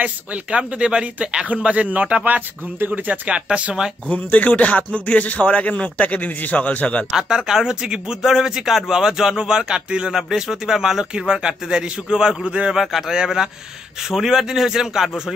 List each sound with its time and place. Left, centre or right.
0.0 s speech: right
4.1 s speech: left
7.1 s speech: centre
12.8 s speech: centre